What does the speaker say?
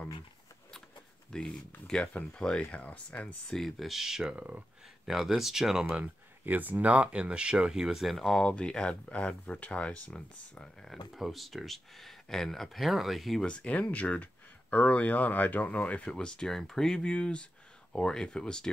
the Geffen Playhouse and see this show. Now, this gentleman is not in the show. He was in all the advertisements and posters. And apparently he was injured early on. I don't know if it was during previews or if it was during